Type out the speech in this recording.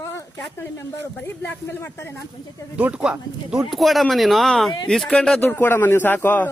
ಕ್ಯಾತ್ನಳ್ಳಿ member ಬರೀ black mail ಮಾಡ್ತಾರೆ. ನಾನು ಪಂಚಾಯತ್ ದುಡ್ಡು ಕೊಡಮ್ಮ ನೀನು, ಇಸ್ಕೊಂಡ್ರೆ ದುಡ್ಡು ಕೊಡಮ್ಮ ನೀನು, ಸಾಕು.